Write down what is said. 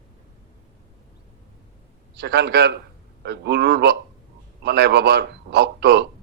সেখানকার গুরুর মানে বাবার ভক্ত।